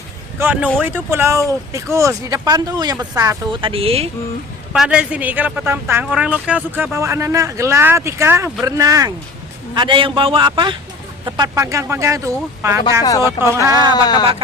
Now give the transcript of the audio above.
Kok Nu itu pulau tikus di depan tuh yang besar tuh tadi. Pada sini kalau petang-petang orang lokal suka bawa anak-anak gelar tikar berenang. Ada yang bawa apa? Tempat panggang-panggang tuh, panggang sotong, ha, bakar-bakar.